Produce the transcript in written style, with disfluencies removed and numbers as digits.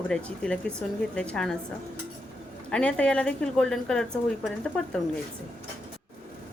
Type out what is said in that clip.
खोबऱ्याची, तिला किसून घेतलं छान असं. आणि आता याला देखील गोल्डन कलरचं होईपर्यंत परतवून घ्यायचं आहे.